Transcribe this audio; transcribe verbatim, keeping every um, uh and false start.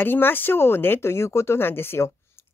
りましょうねということなんですよ。